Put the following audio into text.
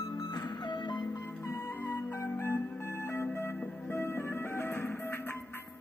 (no speech)